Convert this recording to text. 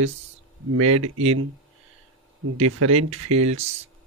Made in different fields.